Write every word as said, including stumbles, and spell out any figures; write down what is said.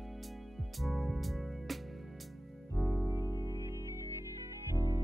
(no speech)